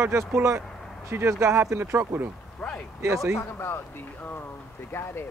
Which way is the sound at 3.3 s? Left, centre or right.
Left.